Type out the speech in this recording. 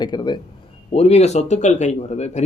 கிடைக்கிறது, பூர்வீக சொத்துக்கள் கைக்கு வருது. பெரிய